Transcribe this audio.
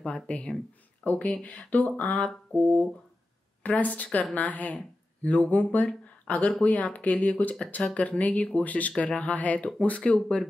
पाते हैं। ओके, तो आपको ट्रस्ट करना है लोगों पर। अगर कोई आपके लिए कुछ अच्छा करने की कोशिश कर रहा है तो उसके ऊपर।